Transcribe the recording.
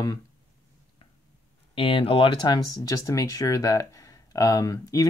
And a lot of times, just to make sure that even